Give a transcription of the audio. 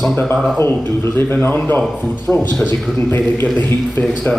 Something about an old dude living on dog food froze because he couldn't pay to get the heat fixed up.